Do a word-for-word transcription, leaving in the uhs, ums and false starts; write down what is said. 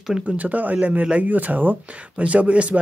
Point कुन छ त? अहिले मेरो लागि यो छ हो। भनेपछि अब यसबाट।